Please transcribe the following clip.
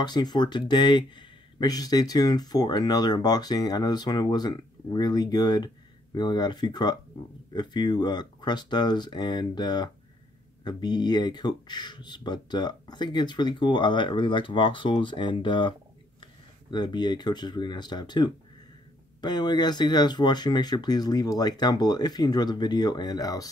Unboxing for today. Make sure to stay tuned for another unboxing. I know this one wasn't really good. We only got a few Crustas and a BEA coach, but I think it's really cool. I really like the voxels, and the BEA coach is really nice to have too. But anyway, guys, thank you guys for watching. Make sure to please leave a like down below if you enjoyed the video, and I'll